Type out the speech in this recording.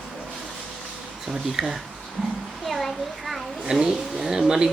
สวัสดีค่ะ สวัสดีค่ะ อันนี้มารี